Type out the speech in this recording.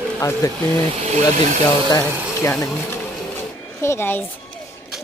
आज देखते हैं पूरा दिन क्या होता है क्या नहीं। Hey guys.